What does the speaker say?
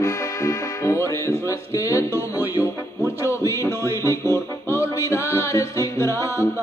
Por eso es que tomo yo mucho vino y licor, pa' olvidar esa ingrata.